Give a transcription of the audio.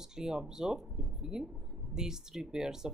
Mostly observed between these three pairs of